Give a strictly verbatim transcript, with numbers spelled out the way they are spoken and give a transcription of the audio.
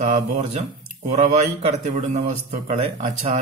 താപോർജം കുറവായി കടത്തിവിടുന്ന വസ്തുക്കളെ അചാല.